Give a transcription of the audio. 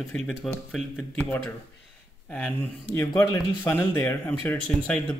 Fill with the water. And you've got a little funnel there. I'm sure it's inside the